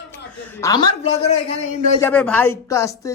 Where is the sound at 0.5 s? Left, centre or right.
Centre.